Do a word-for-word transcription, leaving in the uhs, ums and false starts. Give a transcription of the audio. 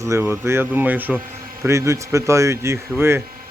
То я думаю, що прийдуть, спитають їх ви.